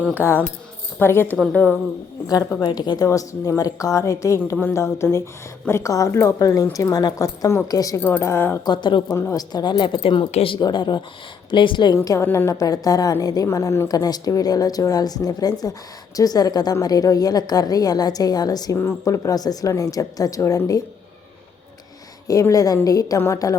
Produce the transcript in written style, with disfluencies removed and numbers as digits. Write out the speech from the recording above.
ఇంకా పరిగెత్తుకుంటూ గడప బయటకు అయితే వస్తుంది. మరి కారు అయితే ఇంటి ముందు ఆగుతుంది. మరి కారు లోపల నుంచి మన కొత్త ముఖేష్ కూడా కొత్త రూపంలో వస్తాడా, లేకపోతే ముఖేష్ కూడా ప్లేస్లో ఇంకెవరినన్నా పెడతారా అనేది మనం ఇంకా నెక్స్ట్ వీడియోలో చూడాల్సిందే ఫ్రెండ్స్. చూసారు కదా, మరి రొయ్యల కర్రీ ఎలా చేయాలో సింపుల్ ప్రాసెస్లో నేను చెప్తా చూడండి. ఏం లేదండి, టమాటాలు.